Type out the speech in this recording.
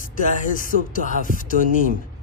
10 صبح تا 7:30.